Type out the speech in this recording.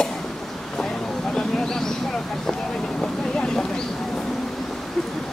Quando mi sono scuola.